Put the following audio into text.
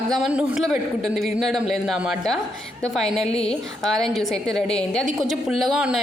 జామున్ నోట్లో పెట్టుకుంటుంది, వినడం లేదు నా మాట. So finally orange juice అయితే రెడీ అయింది. అది కొంచెం పుల్లగా ఉన్నాయి.